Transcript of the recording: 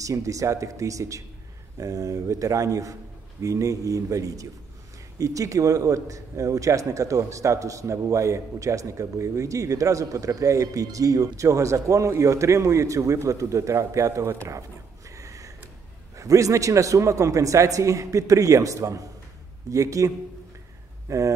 Тисяч ветеранів війни і інвалідів. І тільки от учасник АТО статус набуває учасника бойових дій, відразу потрапляє під дію цього закону і отримує цю виплату до 5 травня. Визначена сума компенсації підприємствам, які